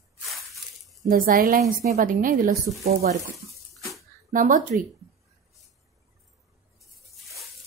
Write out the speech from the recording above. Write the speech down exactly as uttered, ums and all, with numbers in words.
இந்த சரி லைன்ஸுமே பார்த்தீங்கன்னா இதில் சூப்பர்வாக இருக்கும். Number three.